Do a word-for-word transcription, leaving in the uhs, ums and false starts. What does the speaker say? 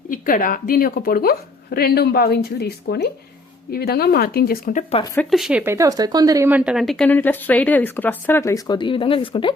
ఇక్కడ దీని యొక్క పొడుగు రెండు బావు ఇంచులు తీసుకొని ఈ విధంగా మార్కింగ్ చేసుకుంటే పర్ఫెక్ట్ షేప్ అయితే వస్తుంది. కొందరు ఏమంటారంటే ఇక్కడ నుండి ఇట్లా స్ట్రైట్గా తీసుకుంటారు. అస్సలు అట్లా తీసుకోవద్దు. ఈ విధంగా తీసుకుంటే.